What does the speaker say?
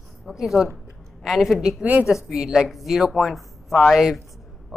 Okay, so and if you decrease the speed like 0.5